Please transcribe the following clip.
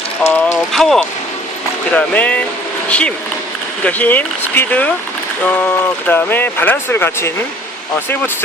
파워, 그 다음에 힘, 그러니까 힘, 스피드, 그 다음에 밸런스를 갖춘 세이버투스.